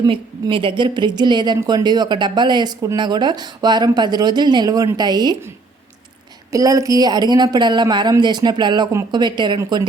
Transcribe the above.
మీ దగ్గర ఫ్రిడ్జ్ లేదనుకోండి, ఒక డబ్బాలో వేసుకున్నా కూడా వారం 10 రోజులు నిల్వ ఉంటాయి. పిల్లలకి అడిగినప్పుడల్లా, మారం చేసినప్పుడల్లా ఒక ముక్క పెట్టారనుకోండి.